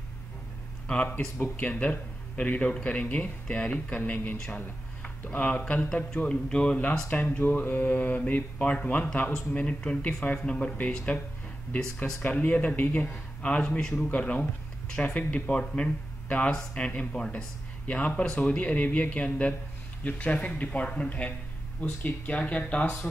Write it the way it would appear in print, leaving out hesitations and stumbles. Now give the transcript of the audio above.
आप इस बुक के अंदर रीड आउट करेंगे, तैयारी कर लेंगे इंशाल्लाह। तो कल तक जो लास्ट टाइम जो मेरी पार्ट 1 था उसमें मैंने 25 नंबर पेज तक डिस्कस कर लिया था, ठीक है। आज मैं शुरू कर रहा हूँ traffic department task and importance. यहाँ पर सऊदी अरेबिया के अंदर जो ट्रैफिक डिपार्टमेंट है उसके क्या क्या टास्क।